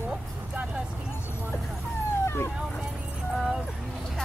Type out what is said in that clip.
You've got huskies, you want to run. How many of you